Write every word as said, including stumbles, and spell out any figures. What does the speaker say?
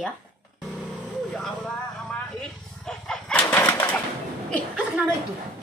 Ya. Oh, ya Allah, ama ih. Eh, kata kenapa itu?